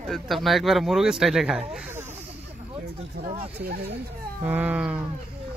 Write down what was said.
আপনার একবার মোরগ স্টাইলে খায়।